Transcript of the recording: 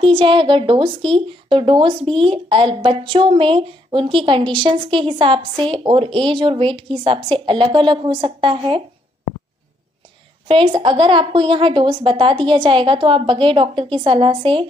की जाए अगर डोज की, तो डोज भी बच्चों में उनकी कंडीशंस के हिसाब से और एज और वेट के हिसाब से अलग अलग हो सकता है। फ्रेंड्स, अगर आपको यहाँ डोज बता दिया जाएगा तो आप बगैर डॉक्टर की सलाह से।